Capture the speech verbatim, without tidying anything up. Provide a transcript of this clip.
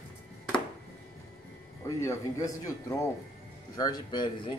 Olha, a Vingança de Ultron. Jorge Pérez, hein?